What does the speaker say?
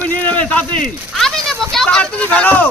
নিয়ে নেবে তাড়াতাড়ি। আমি নেবো, কেউ তাড়াতাড়ি ফেলো।